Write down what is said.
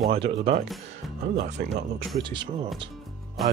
Wider at the back, and I think that looks pretty smart. I